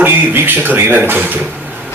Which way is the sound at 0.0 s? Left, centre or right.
Right.